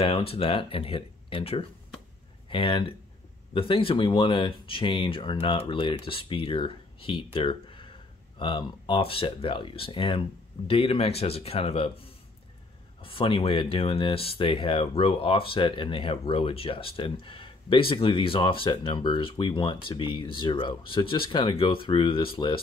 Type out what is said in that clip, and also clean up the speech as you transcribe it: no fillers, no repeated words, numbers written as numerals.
Down to that and hit enter. And the things that we want to change are not related to speed or heat. They're offset values. And Datamaxx has a kind of a funny way of doing this. They have row offset and they have row adjust. And basically these offset numbers we want to be 0. So just kind of go through this list.